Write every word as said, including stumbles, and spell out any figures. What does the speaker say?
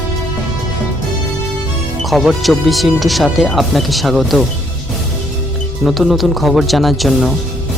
খবর চব্বিশ ইন্টুর সাথে আপনাকে স্বাগত। নতুন নতুন খবর জানার জন্য।